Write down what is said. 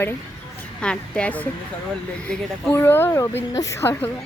হাঁটতে আসে। পুরো রবীন্দ্র সরোবর।